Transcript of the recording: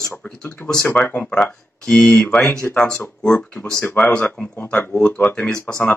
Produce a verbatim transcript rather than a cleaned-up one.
Pessoal, porque tudo que você vai comprar, que vai injetar no seu corpo, que você vai usar como conta-gota ou até mesmo passar na